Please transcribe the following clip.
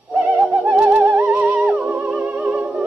(no speech)